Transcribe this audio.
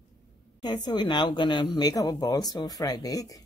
Okay, so we're now gonna make our balls for Frybake.